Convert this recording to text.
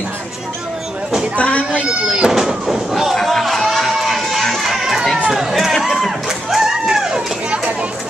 Finally? I think so.